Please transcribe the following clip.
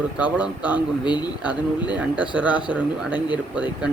ஒரு கவளம் தாங்கும் வெளி, அதனுள்ளே அண்ட சராசரங்களும் அடங்கியிருப்பதைக்.